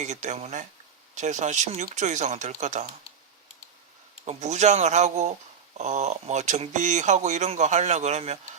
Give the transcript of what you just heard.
이기 때문에 최소한 16조 이상은 들 거다. 무장을 하고 뭐 정비하고 이런 거 하려 그러면.